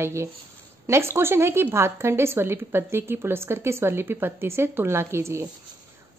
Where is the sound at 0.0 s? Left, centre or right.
Right.